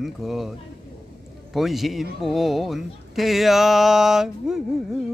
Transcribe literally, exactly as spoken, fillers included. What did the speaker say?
것 본신본 대야.